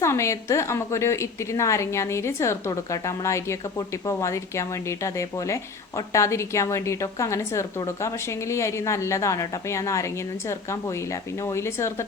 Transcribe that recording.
സമയത്ത് നമുക്കൊരു ഇത്തിരി നാരങ്ങാനീര് ചേർത്ത് കൊടുക്കാം കേട്ടോ. നമ്മൾ അരിയൊക്കെ പൊട്ടിപ്പോവാതിരിക്കാൻ വേണ്ടിയിട്ട്, അതേപോലെ ഒട്ടാതിരിക്കാൻ വേണ്ടിയിട്ടൊക്കെ അങ്ങനെ ചേർത്ത് കൊടുക്കുക. പക്ഷേ എങ്കിൽ ഈ അരി നല്ലതാണ് കേട്ടോ. അപ്പോൾ ഞാൻ നാരങ്ങയൊന്നും ചേർക്കാൻ പോയില്ല. പിന്നെ ഓയിൽ ചേർത്തിട്ട്.